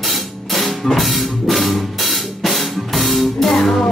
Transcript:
Now.